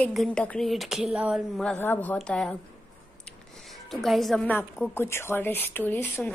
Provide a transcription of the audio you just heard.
1 घंटा क्रिकेट खेला और मज़ा बहुत आया। तो गाइस अब मैं आपको कुछ हॉरर स्टोरी सुना।